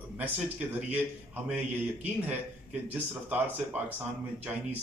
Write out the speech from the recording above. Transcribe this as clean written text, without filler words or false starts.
Message के ज़रिए हमें ये यकीन है कि जिस रफ्तार से पाकिस्तान में चाइनीज़।